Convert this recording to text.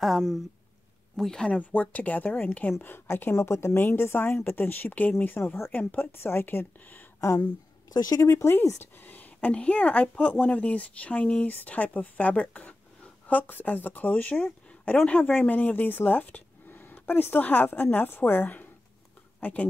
We kind of worked together and I came up with the main design, but then she gave me some of her input so she can be pleased. And here I put one of these Chinese type of fabric hooks as the closure. I don't have very many of these left, but I still have enough where I can